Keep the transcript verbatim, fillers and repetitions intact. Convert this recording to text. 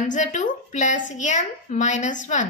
two plus n minus one.